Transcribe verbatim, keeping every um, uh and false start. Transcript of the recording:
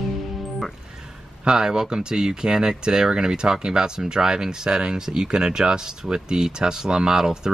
Hi, welcome to YouCanic. Today we're going to be talking about some driving settings that you can adjust with the Tesla Model three.